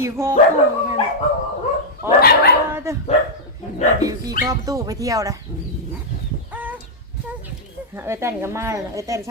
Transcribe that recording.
ขี่คอตู้แม่น อ๋อ เด้อ ขี่คอตู้ไปเที่ยวเลย เอ้ยแต้นก็มาแล้วนะ เอ้ยแต้น